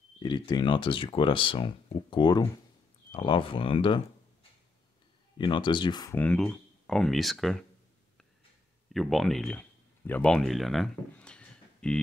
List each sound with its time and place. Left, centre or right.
0.2 s speech: centre
8.9 s speech: centre